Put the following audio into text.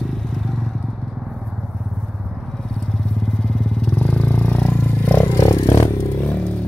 (no speech)